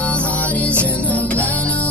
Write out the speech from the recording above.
Heart is in Havana.